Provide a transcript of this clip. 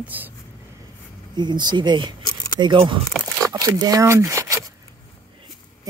You can see they go up and down.